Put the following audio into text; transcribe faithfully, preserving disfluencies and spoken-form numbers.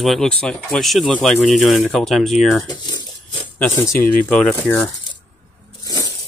What it looks like, what it should look like when you're doing it a couple times a year. Nothing seems to be bowed up here.